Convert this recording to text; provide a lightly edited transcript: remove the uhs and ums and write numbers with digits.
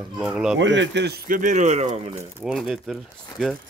Bog'lab. 10 litr sutga beraveraman buni. 10 litr sutga.